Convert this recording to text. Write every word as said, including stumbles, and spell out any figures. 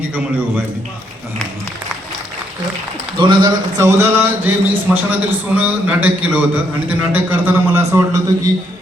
कमळे उभा आहे मी. दोन हजार चौदाला जे मी स्मशानातील सोनं नाटक केलं होतं आणि ते नाटक करताना मला असं वाटलं होतं की.